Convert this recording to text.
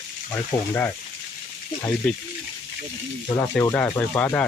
หอยโข่งได้ ไฮบริด โซลาร์เซลล์ได้ไฟฟ้าได้